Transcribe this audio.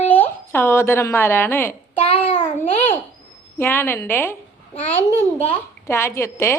സഹോദരന്മാരാണ്. ഞാൻ എന്റെ രാജ്യത്തെ.